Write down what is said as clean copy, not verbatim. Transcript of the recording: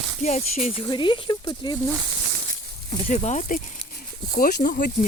5-6 горіхів потрібно вживати кожного дня.